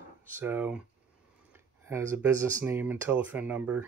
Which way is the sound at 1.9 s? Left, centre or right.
Centre.